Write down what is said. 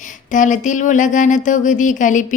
தளத்தில் உலகான தொகுதி.